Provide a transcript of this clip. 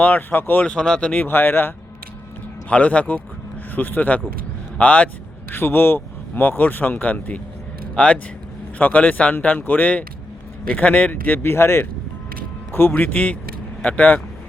আমার সকল সনাতনী ভাইরা ভালো থাকুক, সুস্থ থাকুক। আজ শুভ মকর সংক্রান্তি। আজ সকালে স্নান টান করে এখানের যে বিহারের খুব রীতি একটা।